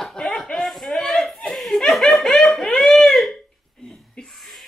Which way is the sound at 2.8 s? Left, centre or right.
Centre.